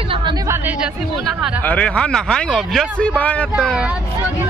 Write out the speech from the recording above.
नहाने वाले जैसे वो नहा रहा। अरे हाँ नहाएंगे ऑब्वियस सी बात है।